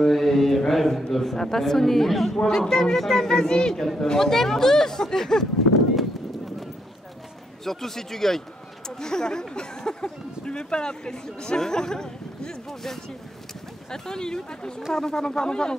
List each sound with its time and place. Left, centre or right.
0.1 s mantra: centre
0.7 s a man's voice: centre
2.3 s speech: left
3.7 s speech: centre
7.6 s speech: centre
8.8 s speech: left